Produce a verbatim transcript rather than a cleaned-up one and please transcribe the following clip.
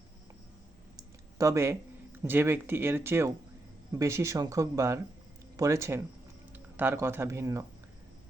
তবে যে ব্যক্তি এর চেয়েও বেশি সংখ্যকবার পড়েছেন তার কথা ভিন্ন।